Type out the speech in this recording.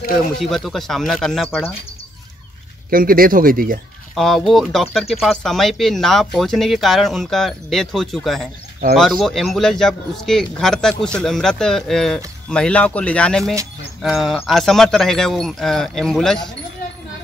मुसीबतों का सामना करना पड़ा। क्या उनकी डेथ हो गई थी क्या? वो डॉक्टर के पास समय पे ना पहुंचने के कारण उनका डेथ हो चुका है। और वो एम्बुलेंस जब उसके घर तक उस मृत महिला को ले जाने में असमर्थ रह गए वो एम्बुलेंस।